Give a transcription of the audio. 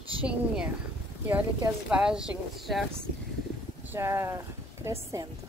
Tinha. E olha que as vagens já crescendo.